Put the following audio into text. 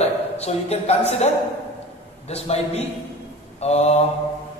So you can consider this might be